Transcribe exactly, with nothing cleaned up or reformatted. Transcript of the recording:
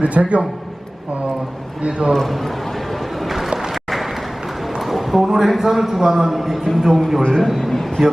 우리 재경, 어, 우리 저, 또 오늘 행사를 주관한 우리 김종률 기업.